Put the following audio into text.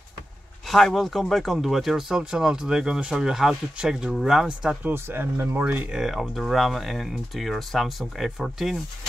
Hi, welcome back on Do It Yourself channel. Today I'm going to show you how to check the RAM status and memory of the RAM into your Samsung A14.